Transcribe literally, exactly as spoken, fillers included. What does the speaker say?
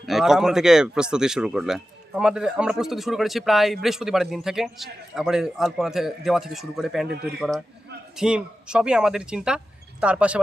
কখন থেকে প্রস্তুতি শুরু করলে? আমাদের আমরা প্রস্তুতি শুরু করেছি প্রায় বৃহস্পতিবারের দিন থেকে। তারপরে আলপনা দ্য- দেওয়া থেকে শুরু করে প্যান্ডেল তৈরি করা, থিম সবই আমাদের চিন্তা। তার পাশাপাশি।